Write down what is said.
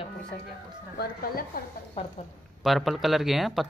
Purple है, purple. Purple colour के हैं।